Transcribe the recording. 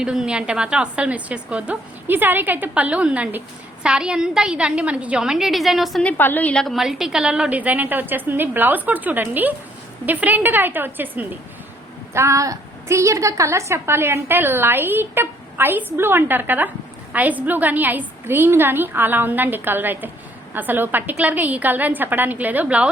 ఉంది అంటే మాత్రం అస్సలు మిస్ చేసుకోవద్దు. ఈ శారీకి అయితే పళ్ళు ఉందండి. శారీ అంతా ఇదండి, మనకి జామెంట్రీ డిజైన్ వస్తుంది. పళ్ళు ఇలా మల్టీ కలర్లో డిజైన్ అయితే వచ్చేస్తుంది. బ్లౌజ్ కూడా చూడండి, డిఫరెంట్గా అయితే వచ్చేసింది. క్లియర్గా కలర్స్ చెప్పాలి అంటే light ice blue అంటారు కదా, ఐస్ బ్లూ కానీ ఐస్ గ్రీన్ కానీ అలా ఉందండి కలర్ అయితే. అసలు పర్టికులర్గా ఈ కలర్ అని చెప్పడానికి లేదు. బ్లౌజ్.